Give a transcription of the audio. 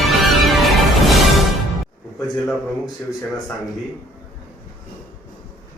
उपजिल्हा प्रमुख, शिवसेना सांगली.